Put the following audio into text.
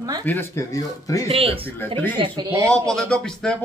Πήρες και δύο, τρεις, ρε φίλε, τρεις. Πω, πω, δεν το πιστεύω.